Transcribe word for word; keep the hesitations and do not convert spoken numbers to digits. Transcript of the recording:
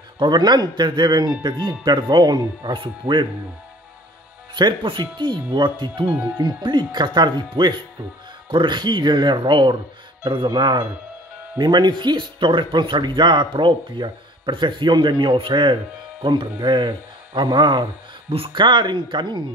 Gobernantes deben pedir perdón a su pueblo. Ser positivo actitud implica estar dispuesto, corregir el error, perdonar. Me manifiesto responsabilidad propia, percepción de mi ser, comprender, amar, buscar en camino.